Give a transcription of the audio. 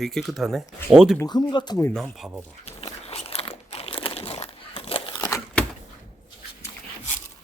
되게 깨끗하네. 어디 뭐 흠 같은 거 있나 한번 봐봐봐.